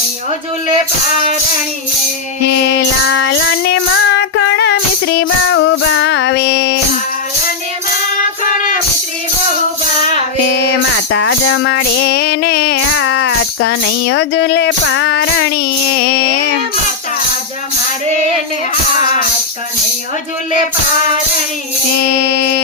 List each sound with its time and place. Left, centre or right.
2.7 s child singing: left
10.9 s music: left
22.1 s music: left